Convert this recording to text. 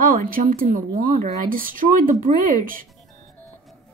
Oh, I jumped in the water. I destroyed the bridge.